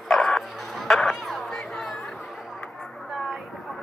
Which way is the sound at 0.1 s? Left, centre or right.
Centre.